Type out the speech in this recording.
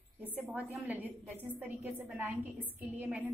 इसे बहुत ही हम लजीज तरीके से बनाएंगे। इसके लिए मैंने